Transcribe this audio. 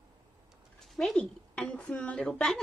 Ready, and some little banners.